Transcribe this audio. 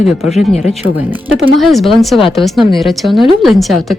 Поживні речовини. Допомагає збалансувати основний раціон улюбленця. В